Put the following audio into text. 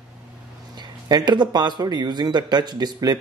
Enter the password using the touch display